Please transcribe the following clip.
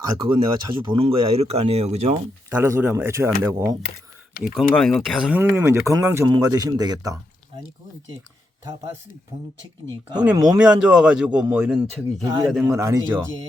아, 그건 내가 자주 보는 거야 이럴 거 아니에요, 그죠? 달라 소리 하면 애초에 안 되고 이 건강 이건 계속 형님은 이제 건강 전문가 되시면 되겠다. 아니 그건 이제 다 본 책이니까. 형님 몸이 안 좋아가지고 뭐 이런 책이 계기가 된 건 아니죠? 이제.